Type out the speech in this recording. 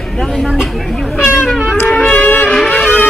Дали нам його родина.